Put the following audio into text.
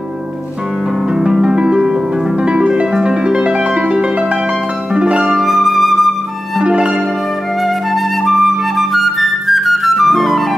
(no speech)